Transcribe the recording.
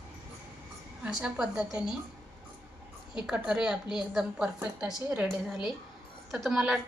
अशा पद्धतीने ही कटोरी आपली एकदम परफेक्ट अशी रेडी झाली. तर तुम्हाला.